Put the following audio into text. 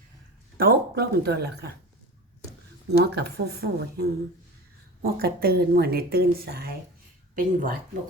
ตกลงตัวละค่ะ หัวกับฟูฟูยัง หัวกะตื่นเหมือนในตื่นสาย เป็นหวัดบ่